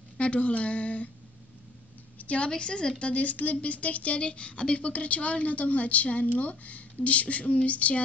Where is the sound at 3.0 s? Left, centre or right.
Left.